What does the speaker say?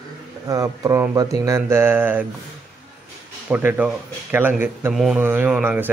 அப்புறம் பார்த்திங்கன்னா இந்த பொட்டேட்டோ கிழங்கு, இந்த மூணையும் நாங்கள்.